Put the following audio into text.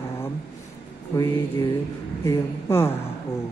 开人行百货。